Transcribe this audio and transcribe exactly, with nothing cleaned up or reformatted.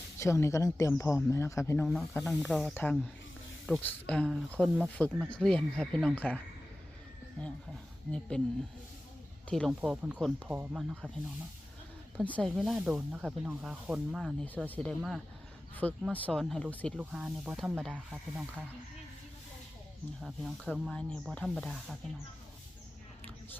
ช่วงนี้กำลังเตรียมพร้อมแล้วนะคะพี่น้องเนาะกำลังรอทาง ลูกอ่าคนมาฝึกนักเรียนค่ะพี่น้องค่ะ เนี่ยค่ะนี่เป็น ที่หลวงพ่อเพิ่นคนพอมาเนาะค่ะพี่น้องเนาะ เพิ่นใส่เวลาโดนนะคะพี่น้องค่ะคนมาในส่วนสิได้มา ฝึกมาสอนให้ลูกศิษย์ลูกหาเนี่ยบ่ธรรมดาค่ะพี่น้องค่ะ นี่ค่ะพี่น้องเครื่องไม้นี่บ่ธรรมดาค่ะพี่น้อง